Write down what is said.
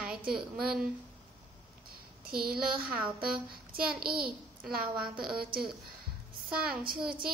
孩子们提了好的建议，老王的儿子尚世。